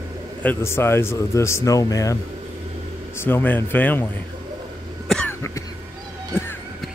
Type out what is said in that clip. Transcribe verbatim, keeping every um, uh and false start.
At the size of this snowman, snowman family.